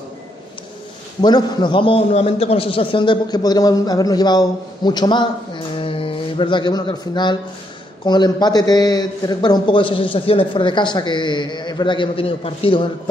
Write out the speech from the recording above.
Bueno, nos vamos nuevamente con la sensación de que podríamos habernos llevado mucho más. Es verdad que, bueno, que al final con el empate te recuperas un poco de esas sensaciones fuera de casa, que es verdad que hemos tenido partidos.